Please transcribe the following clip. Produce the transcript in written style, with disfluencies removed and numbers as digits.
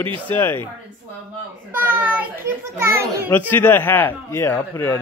What do you say? Bye. Keep it on. Let's see that hat. Yeah, I'll put it on.